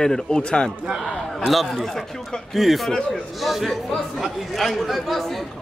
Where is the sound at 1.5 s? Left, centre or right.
Centre.